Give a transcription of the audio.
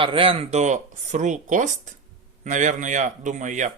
Рендофрукост. Навірно, я думаю, я